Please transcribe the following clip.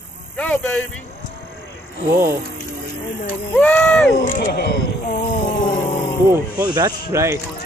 Go, baby. Whoa. Oh my God. Woo! Oh, fuck, that's right.